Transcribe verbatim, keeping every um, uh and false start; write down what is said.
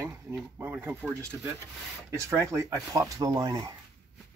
And you might want to come forward just a bit, is frankly, I popped the lining.